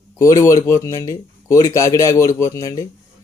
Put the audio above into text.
కోడి ఓడిపోతుందండి, కోడి కాకిడాగ ఓడిపోతుందండి.